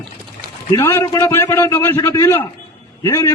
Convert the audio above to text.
ಯಾರು ಕೂಡ ಭಯಪಡುವಂತ ಅವಶ್ಯಕತೆ ಇಲ್ಲ. ಏನು.